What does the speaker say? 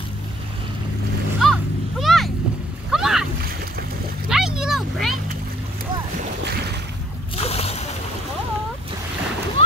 Oh, come on! Come on! Dang, you little Grinch! What? Oh.